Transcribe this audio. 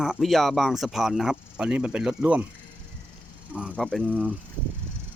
วิทยาบางสะพานนะครับอันนี้มันเป็นรถร่วม ก็เป็น